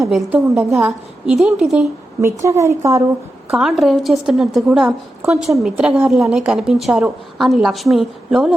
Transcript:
వెళ్తూ ఉండగా, ఇదేంటిది మిత్రగారి కారు డ్రైవ్ చేస్తున్నట్టు కూడా కొంచెం మిత్రగారిలానే కనిపించారు అని లక్ష్మి.